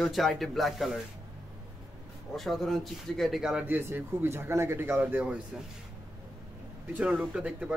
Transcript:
হচ্ছে আরেকটি black colour, অসাধারণ চিকচিকে একটি কালার দিয়েছে, খুবই ঝাঁকানাকা একটি কালার দেওয়া হয়েছে। পিছনের লুকটা দেখতে পারেন।